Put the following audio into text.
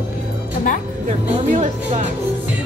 A Mac? Their formula sucks.